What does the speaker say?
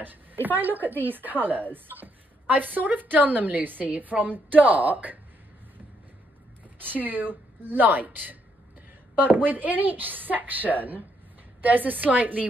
If I look at these colours, I've sort of done them, Lucy, from dark to light. But within each section, there's a slightly